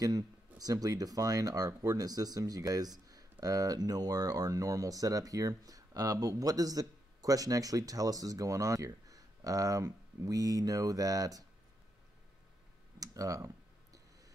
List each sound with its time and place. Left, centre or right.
0.0 s speech: right
13.0 s computer keyboard: right